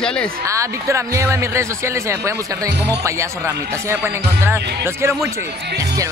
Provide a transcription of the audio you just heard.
Ah, Víctor Amieva en mis redes sociales, se me pueden buscar también como Payaso Ramita. Así me pueden encontrar. Los quiero mucho y las quiero.